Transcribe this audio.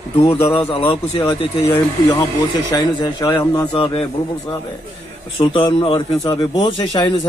दूर दराज इलाकों से आते थे। यहाँ बहुत से शाइनज है, शाह हमदान साहब है, बुलबुल साहब है, सुल्तान आरिफिन साहब है, बहुत से शाइनज।